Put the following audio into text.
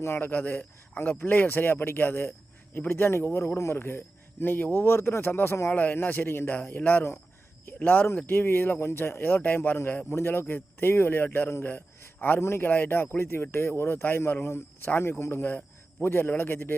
நடக்காது, அங்கே பிள்ளைகள் சரியாக படிக்காது. இப்படி தான் இன்றைக்கி ஒவ்வொரு குடும்பம் இருக்குது. இன்றைக்கி ஒவ்வொருத்தரும் சந்தோஷமாக வாழ என்ன செய்றீங்கண்டா, எல்லோரும் இந்த டிவி இதில் கொஞ்சம் ஏதோ டைம் பாருங்கள். முடிஞ்ச அளவுக்கு தெய்வ வழிபாட்டில் இறங்குங்க. 6 மணிக்கு ஆகிட்டா குளித்து விட்டு ஒரு தாய்மார்களும் சாமி கும்பிடுங்க. பூஜையில் விளக்கேற்றிட்டு.